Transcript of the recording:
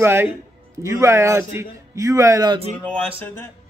Right. You right, Auntie. You right, Auntie. You wanna know why I said that?